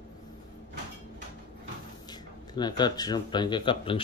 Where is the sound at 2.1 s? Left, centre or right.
Centre.